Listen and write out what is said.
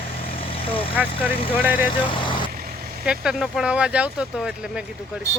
તો ખાસ કરીને જોડાઈ રહેજો. ટ્રેક્ટરનો પણ અવાજ આવતો હતો એટલે મેં કીધું ઘડીક.